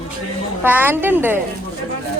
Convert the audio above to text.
Pant ഉണ്ട്.